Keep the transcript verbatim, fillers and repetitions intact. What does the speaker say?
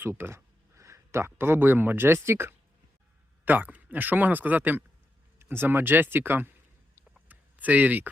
Супер. Так, пробуємо Majestic. Так, а що можна сказати за Majestic цей рік?